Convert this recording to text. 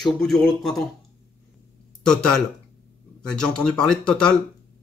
Je suis au bout du rouleau de printemps. Total. Vous avez déjà entendu parler de Total?